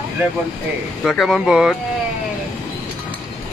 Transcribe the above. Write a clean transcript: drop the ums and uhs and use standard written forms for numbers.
11A. Welcome on board.